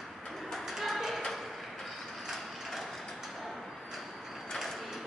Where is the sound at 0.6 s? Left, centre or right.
Centre.